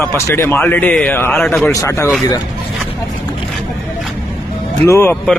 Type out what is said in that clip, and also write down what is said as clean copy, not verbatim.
Stadium already ಹಾರಾಟಗಳು start ಆಗೋಗಿದೆ. Blue upper.